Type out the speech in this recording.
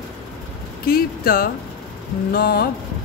Keep the knob.